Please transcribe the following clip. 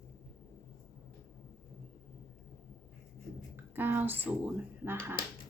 90 นะคะ